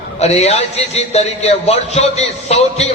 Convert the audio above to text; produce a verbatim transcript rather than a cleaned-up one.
અને એઆઈસીસી તરીકે વર્ષોથી સૌથી.